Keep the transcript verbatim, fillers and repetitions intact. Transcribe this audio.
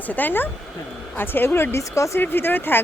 তাই না? আচ্ছা, এগুলো ডিসকসের ভিতরে থাকবে।